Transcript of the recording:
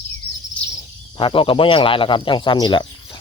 ผักเราก็บ่ย่างหลายแล้วครับย่างซ้ำนี่แหละ